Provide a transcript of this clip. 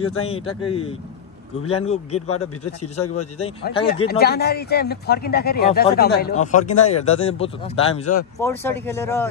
यो चाहिँ ट्याक्कै घुबील्यान्डको गेटबाट भित्र छिरिसकेपछि चाहिँ ठ्याक्कै गेटमा जाँदाखेरि चाहिँ हामीले फर्किँदाखेरि हेर्दा चाहिँ रमाइलो। फर्किँदा हेर्दा चाहिँ बहुत दामी छ। पौडी सौडी खेलेर।